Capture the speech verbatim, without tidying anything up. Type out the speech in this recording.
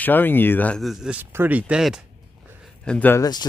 Showing you that it's pretty dead. And uh, let's just